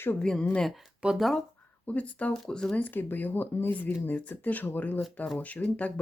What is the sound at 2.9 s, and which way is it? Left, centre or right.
Speech, left.